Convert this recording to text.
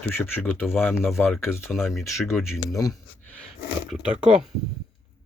Tu się przygotowałem na walkę co najmniej 3-godzinną. A tu tako.